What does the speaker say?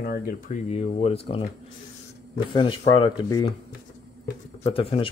Can already get a preview of what it's gonna, the finished product to be. But the finished